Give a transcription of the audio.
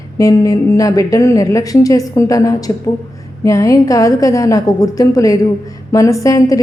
నేను నా బిడ్డను నిర్లక్ష్యం చేసుకుంటానా చెప్పు? న్యాయం కాదు కదా. నాకు గుర్తింపు లేదు, మనశ్శాంతి.